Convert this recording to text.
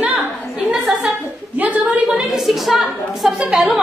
ना, इनने सशक्त, ये जरूरी कोनी कि शिक्षा सबसे पहलो।